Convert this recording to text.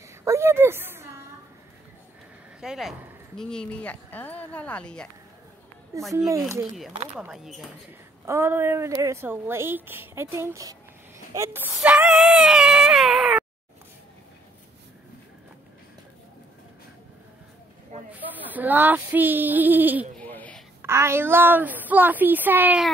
Look at this. ရိုက်လိုက်ငင်းငင်းလေးရိုက်အာလှလှလေးရိုက် This is amazing. ရှိတယ်ဟိုဘက်မှာရေကန်ရှိ All the way over there is a lake, I think. It's sand! Fluffy! I love fluffy sand!